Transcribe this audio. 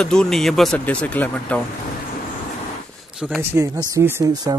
दूर नहीं है बस अड्डे से Clement town. So guys ये है ना C7।